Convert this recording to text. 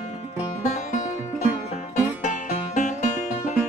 (no speech)